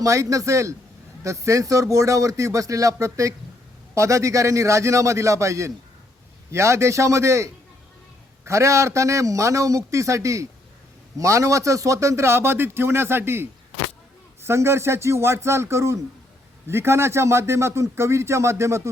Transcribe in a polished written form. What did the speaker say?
माहीत नसेल तर सेन्सॉर बोर्डावरती बसलेल्या प्रत्येक पदाधिकाऱ्यांनी राजीनामा दिला पाहिजे. या देशामध्ये खऱ्या अर्थाने मानवमुक्तीसाठी, मानवाचं स्वातंत्र्य अबाधित ठेवण्यासाठी संघर्षाची वाटचाल करून लिखाणाच्या माध्यमातून, कवीच्या माध्यमातून.